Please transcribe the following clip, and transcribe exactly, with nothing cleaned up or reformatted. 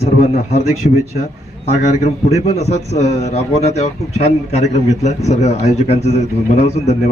सर्वांना हार्दिक शुभेच्छा. हा कार्यक्रम पुढे पण असाच अ, राबवण्यात यावा. खूप छान कार्यक्रम घेतला. सर्व आयोजकांचे मनापासून धन्यवाद.